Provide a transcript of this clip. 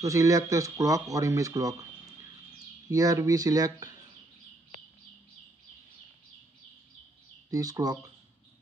So select the clock or image clock. Here we select this clock.